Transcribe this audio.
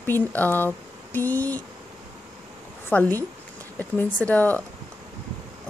P Phali, it means the.